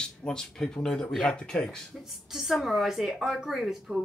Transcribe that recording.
Once people knew that we had the kegs. To summarise it, I agree with Paul.